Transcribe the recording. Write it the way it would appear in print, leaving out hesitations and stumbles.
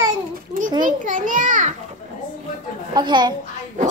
你先肯定啊。 OK。